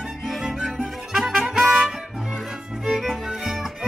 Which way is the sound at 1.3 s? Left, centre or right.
Centre.